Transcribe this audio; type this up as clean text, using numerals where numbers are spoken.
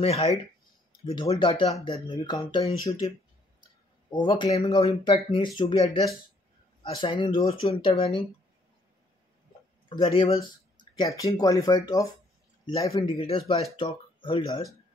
May hide, withhold data that may be counterintuitive. Overclaiming of impact needs to be addressed, assigning roles to intervening variables, capturing qualified of life indicators by stockholders.